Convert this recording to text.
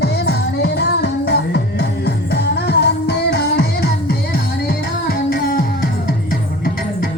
நானே நானண்ணா. நானே நானே நன்னே நானே நானண்ணா.